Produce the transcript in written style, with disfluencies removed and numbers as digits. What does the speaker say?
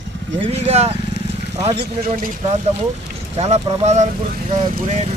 హెవీగా ట్రాఫిక్ ఉన్నటువంటి ఈ ప్రాంతము చాలా ప్రమాదాలకు గురయ్యే.